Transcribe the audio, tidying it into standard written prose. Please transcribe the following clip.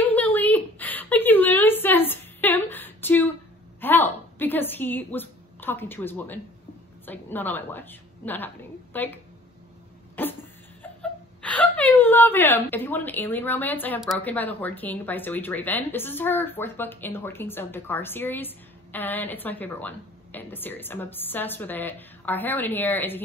Lily. Like, he literally sends him to hell because he was talking to his woman. It's like, not on my watch. Not happening. Like, I love him. If you want an alien romance, I have Broken by the Horde King by Zoe Draven. This is her fourth book in the Horde Kings of Dakkar series, and it's my favorite one in the series. I'm obsessed with it. Our heroine in here is a